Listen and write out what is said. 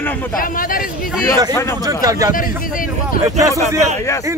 Your mother is busy. He's a Hindu Gentile guy, please. A person here.